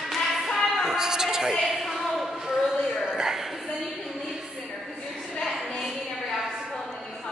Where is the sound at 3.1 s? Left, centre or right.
Centre.